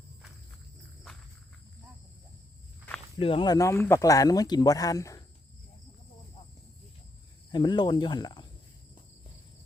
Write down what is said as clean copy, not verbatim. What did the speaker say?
เหลืองแล้วเนาะมันบักหลายนะมันกินบ่ทัน ให้มันโลนอยู่หั่นล่ะ